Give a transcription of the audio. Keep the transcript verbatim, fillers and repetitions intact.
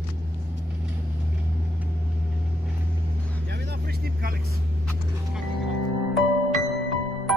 Я ми направи снимка, Алекс.